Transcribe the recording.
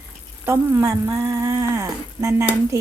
ต้มมาม่า นานๆที